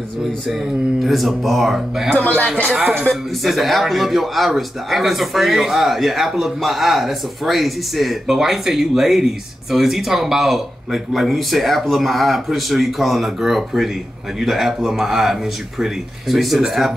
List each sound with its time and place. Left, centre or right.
1.0 s a man's voice: centre
2.1 s speech: left
3.1 s a man's voice: centre